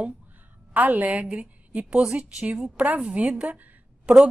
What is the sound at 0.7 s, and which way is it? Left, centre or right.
A woman's voice, right.